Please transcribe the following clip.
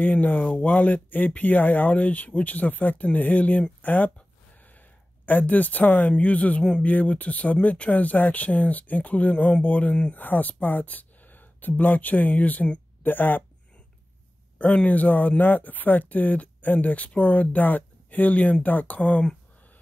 In a wallet API outage, which is affecting the Helium app. At this time, users won't be able to submit transactions, including onboarding hotspots to blockchain using the app. Earnings are not affected, and the explorer.helium.com.